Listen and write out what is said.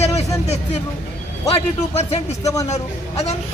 Reservation తెచ్చిర్రు, 42% ఇస్తామన్నారు. అదంతా.